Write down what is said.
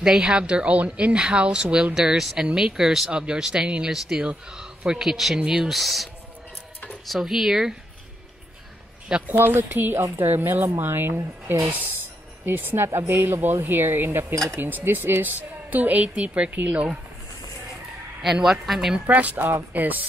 They have their own in-house welders and makers of your stainless steel for kitchen use. So here, the quality of their melamine is not available here in the Philippines. This is 280 per kilo. And what I'm impressed of is